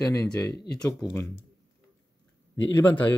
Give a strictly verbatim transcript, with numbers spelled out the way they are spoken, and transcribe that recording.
때는 이제 이쪽 부분, 이제 일반 다이오드.